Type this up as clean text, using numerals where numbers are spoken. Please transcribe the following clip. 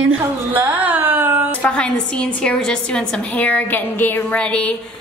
Hello. Behind the scenes here, we're just doing some hair, getting game ready.